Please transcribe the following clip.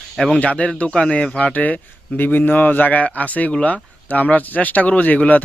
এবং যাদের দোকানে ফাটে বিভিন্ন জায়গায় আছে এগুলা, তো আমরা চেষ্টা করবো যে এগুলা।